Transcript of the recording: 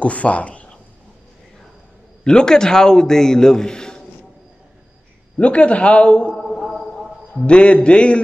Kuffar. Look at how they live. Look at how their daily